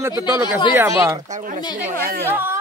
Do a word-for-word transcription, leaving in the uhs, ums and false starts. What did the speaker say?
Todo lo que hacía, pa.